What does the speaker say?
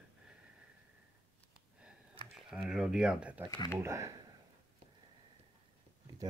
Myślałem, że odjadę, taki ból. I